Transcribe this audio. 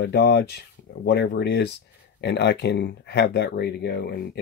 Dodge, whatever it is, and I can have that ready to go, and